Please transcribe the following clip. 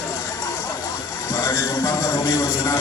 Para que comparta conmigo el escenario.